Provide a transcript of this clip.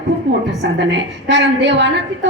खूप मोठं साधन आहे, कारण देवानं तिथं.